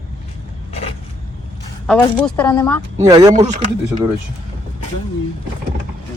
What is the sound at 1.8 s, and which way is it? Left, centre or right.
A woman's voice, centre.